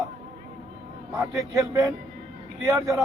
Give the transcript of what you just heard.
মাঠে খেলবেন, প্লেয়ার যারা।